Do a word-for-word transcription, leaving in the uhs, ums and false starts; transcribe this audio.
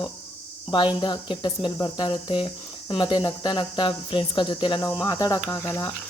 ಬಾಯಿಂದ ಕೆಟ್ಟ ಸ್ಮೆಲ್ ಬರ್ತಾ ಇರುತ್ತೆ. ಮತ್ತು ನಗ್ತಾ ನಗ್ತಾ ಫ್ರೆಂಡ್ಸ್ಗಳ ಜೊತೆ ಎಲ್ಲ ನಾವು ಮಾತಾಡೋಕ್ಕಾಗಲ್ಲ.